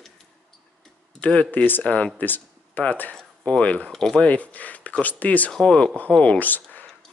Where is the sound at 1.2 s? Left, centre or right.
Left.